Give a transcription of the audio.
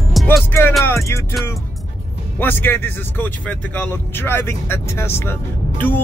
What's going on, YouTube? Once again, this is Coach Fred Tagalog driving a Tesla dual.